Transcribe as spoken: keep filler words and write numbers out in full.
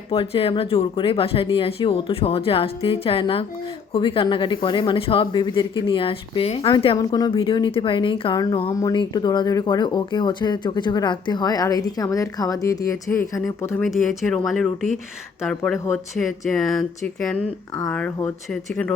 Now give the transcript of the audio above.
পর্যায়ে আমরা জোর করে বাসায় নিয়ে আসি। ও তো সহজে আসতেই চায় না, খুবই কান্নাকাটি করে, মানে সব বেবিদেরকে নিয়ে আসবে। আমি তেমন কোনো ভিডিও নিতে পারিনি, কারণ নোহামণি একটু দৌড়াদৌড়ি করে, ওকে হচ্ছে চোখে চোখে রাখতে হয়। আর এদিকে আমাদের খাবার দিয়ে দিয়েছে। এখানে প্রথমে দিয়েছে রুমালি রুটি, তারপরে হচ্ছে চিকেন, আর হচ্ছে চিকেন।